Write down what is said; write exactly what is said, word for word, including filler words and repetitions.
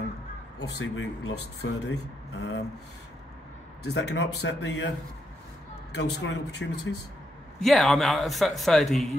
Obviously, we lost Ferdy. Um, is that going to upset the uh, goal scoring opportunities? Yeah, I mean, uh, Ferdy.